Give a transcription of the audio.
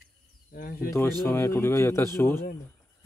दो समय टूट गया, ये था शूज़।